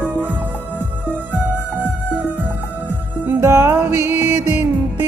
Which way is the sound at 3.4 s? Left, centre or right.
Right.